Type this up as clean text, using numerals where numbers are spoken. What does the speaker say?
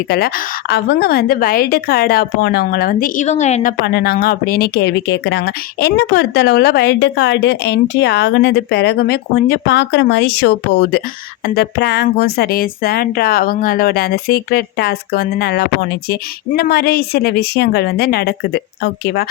அவங்க வந்து வைல்டு கார்டாக போனவங்கள வந்து இவங்க என்ன பண்ணுனாங்க அப்படின்னு கேள்வி கேட்குறாங்க. என்னை பொறுத்தளவில் wild card entry ஆகுனது பிறகுமே கொஞ்சம் பார்க்குற மாதிரி ஷோ போகுது. அந்த ப்ராங்கும் சரி, சாண்ட்ரா அவங்களோட அந்த சீக்ரெட் டாஸ்க் வந்து நல்லா போணுச்சு. இந்த மாதிரி சில விஷயங்கள் வந்து நடக்குது. ஓகேவா?